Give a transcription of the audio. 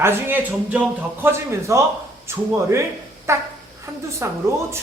나중에 점점 더 커지면서 종어를 딱 한두 쌍으로.